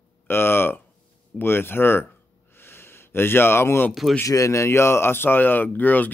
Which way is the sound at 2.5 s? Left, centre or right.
Left.